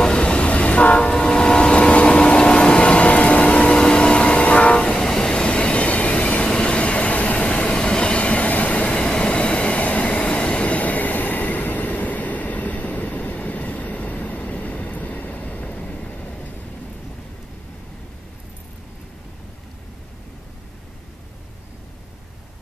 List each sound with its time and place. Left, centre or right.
0.0 s train: left
6.4 s train: centre
16.1 s vehicle: left